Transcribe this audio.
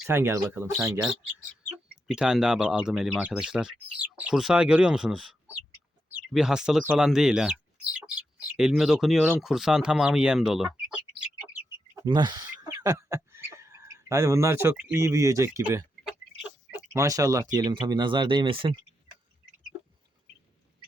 Sen gel bakalım, sen gel. Bir tane daha aldım elime arkadaşlar. Kursağı görüyor musunuz? Bir hastalık falan değil ha. Elime dokunuyorum, kursağın tamamı yem dolu. Bunlar hani bunlar çok iyi büyüyecek gibi. Maşallah diyelim tabii, nazar değmesin.